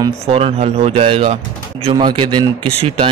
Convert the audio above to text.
फ़ौरन हल हो जाएगा। जुमा के दिन किसी टाइम।